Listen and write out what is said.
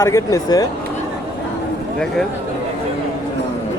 Target নিছে, দেখেন।